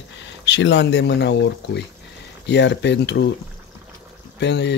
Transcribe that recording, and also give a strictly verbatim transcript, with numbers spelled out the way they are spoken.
și la îndemâna oricui. Iar pentru pe,